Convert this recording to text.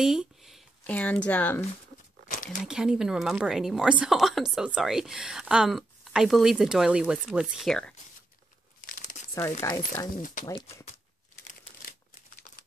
And I can't even remember anymore, so I'm so sorry. I believe the doily was here. Sorry guys, I'm like...